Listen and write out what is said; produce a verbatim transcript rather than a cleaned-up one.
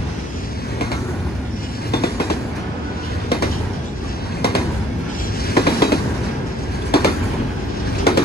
(no speech)